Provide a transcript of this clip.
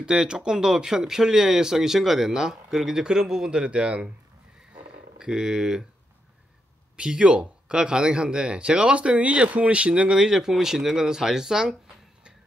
때 조금 더 편리성이 증가됐나? 그리고 이제 그런 부분들에 대한 그 비교가 가능한데, 제가 봤을 때는 이 제품을 신는 거는 이 제품을 신는 거는 사실상